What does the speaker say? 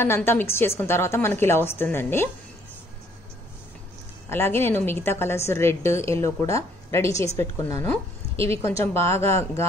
అంతా మిక్స్ చేసుకున్న తర్వాత మనకి ఇలా వస్తుందండి. అలాగే నేను మిగతా colours red, yellow కూడా రెడీ చేసి పెట్టుకున్నాను. ఇవి కొంచెం బాగా